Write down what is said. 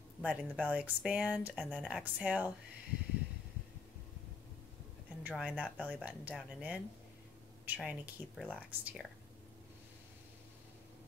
Letting the belly expand, and then exhale and drawing that belly button down and in, trying to keep relaxed here.